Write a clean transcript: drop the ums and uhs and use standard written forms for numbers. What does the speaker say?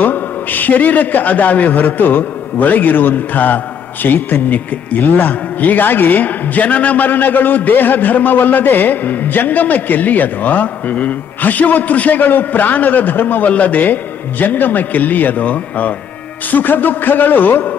ಶರೀರಕ್ಕೆ ಅದಾವೆ ಹೊರತು ಒಳಗಿರುವಂಥ ಚೈತನ್ಯಕ್ಕೆ ಇಲ್ಲ. ಹೀಗಾಗಿ ಜನನ ಮರಣಗಳು ದೇಹ ಧರ್ಮವಲ್ಲದೆ ಜಂಗಮಕ್ಕೆಲ್ಲಿಯದೋ, ಹಸಿವು ತೃಷೆಗಳು ಪ್ರಾಣದ ಧರ್ಮವಲ್ಲದೆ ಜಂಗಮಕ್ಕೆಲ್ಲಿಯದೋ, ಸುಖ ದುಃಖಗಳು.